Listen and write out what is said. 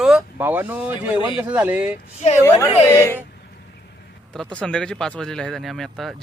भावानो, जेवण कसं झाले? तर आता संध्याकाळचे 5 वाजलेले आहेत आणि आम्ही आता.